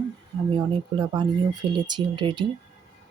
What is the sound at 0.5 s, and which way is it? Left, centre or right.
Speech, centre.